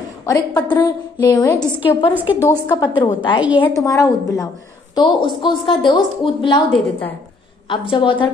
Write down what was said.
और एक पत्र ले हुए हैं जिसके ऊपर उसके दोस्त का पत्र होता है, ये है तुम्हारा ऊदबिलाव। तो उसको उसका दोस्त ऊदबिलाव दे देता है। अब जब ऑथर